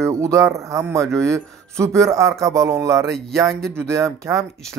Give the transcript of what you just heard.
Удар, hamma joyi super, arqa balonlari yangi, juda ham kam.